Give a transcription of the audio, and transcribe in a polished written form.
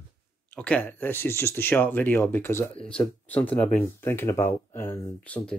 Okay, this is just a short video because it's something I've been thinking about and something.